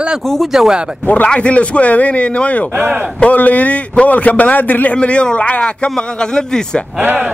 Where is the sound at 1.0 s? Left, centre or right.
Left.